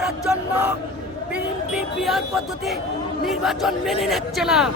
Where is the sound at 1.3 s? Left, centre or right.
Centre.